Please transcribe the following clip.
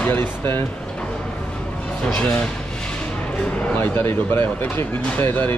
Viděli jste, cože mají tady dobrého. Takže jak vidíte, je tady.